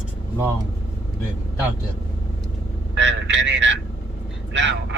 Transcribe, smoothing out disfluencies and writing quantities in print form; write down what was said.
ลองเด่น 97 เออแค่นี้นะแล้ว